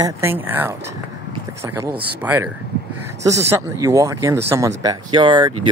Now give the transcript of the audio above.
That thing out. Looks like a little spider. So this is something that you walk into someone's backyard, you do.